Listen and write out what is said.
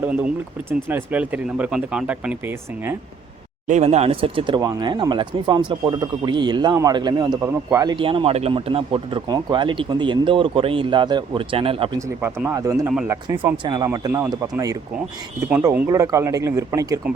வந்து உங்களுக்கு பிடிச்சிருந்துச்சுன்னா டிஸ்பிளேல தெரியும் நம்பருக்கு வந்து காண்டாக்ட் பண்ணி பேசுங்க. விலை வந்து அனுசரித்து தருவாங்க. நம்ம லக்ஷ்மி ஃபார்ம்ஸில் போட்டுட்டு இருக்கக்கூடிய எல்லா மாடுகளுமே வந்து பார்த்தோம்னா குவாலிட்டியான மாடுகளை மட்டும்தான் போட்டுட்ருக்கோம். குவாலிட்டிக்கு வந்து எந்த ஒரு குறையும் இல்லாத ஒரு சேனல் அப்படின்னு சொல்லி பார்த்தோம்னா அது வந்து நம்ம லக்ஷ்மி ஃபார்ம் சேனலாக மட்டும்தான் வந்து பார்த்தோம்னா இருக்கும். இது போன்ற உங்களோட கால்நடைகளும் விற்பனைக்கு இருக்கும்.